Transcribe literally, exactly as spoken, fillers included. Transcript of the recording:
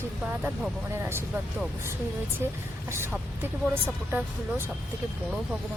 আশীর্বাদ আর ভগবানের আশীর্বাদ তো অবশ্যই রয়েছে। আর সব থেকে বড় সাপোর্টার হলো, সব থেকে বড় ভগবান।